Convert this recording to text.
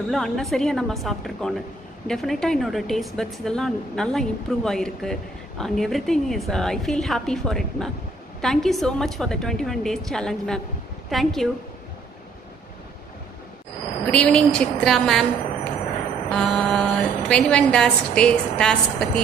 எவ்வளோ அன்னசரியாக நம்ம சாப்பிட்ருக்கோன்னு. டெஃபினட்டாக என்னோடய டேஸ்ட் பட்ஸ் இதெல்லாம் நல்லா இம்ப்ரூவ் ஆகிருக்கு. And everything is I feel happy for it, ma'am. Thank you so much for the 21 days challenge, ma'am. Thank you. Good evening, Chitra ma'am. 21 days task பற்றி.